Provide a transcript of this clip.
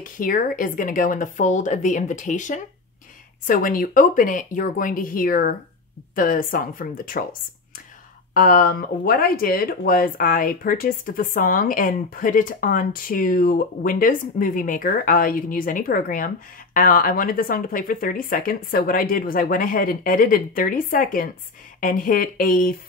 Here is going to go in the fold of the invitation. So when you open it, you're going to hear the song from the Trolls. What I did was I purchased the song and put it onto Windows Movie Maker. You can use any program. I wanted the song to play for 30 seconds. So what I did was I went ahead and edited 30 seconds and hit a